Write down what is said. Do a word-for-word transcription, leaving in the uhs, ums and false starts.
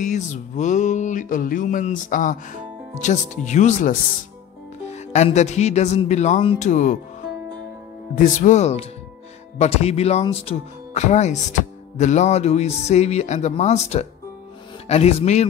These worldly allurements are just useless and that he doesn't belong to this world, but he belongs to Christ, the Lord, who is Savior and the Master. And his main